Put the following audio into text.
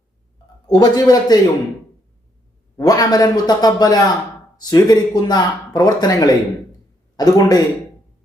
ഉപജീവനത്തെയും, വഅമലൻ മുതഖബ്ബല, സ്വീകരിക്കുന്ന പ്രവർത്തനങ്ങളെയും. അതുകൊണ്ട്